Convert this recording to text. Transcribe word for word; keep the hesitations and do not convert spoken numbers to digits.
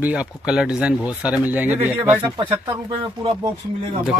भी आपको colour design बहुत सारे मिल जाएंगे भैया के ये देखिए भाई पास में। साहब, पचहत्तर रुपए में पूरा बॉक्स मिलेगा। देखो।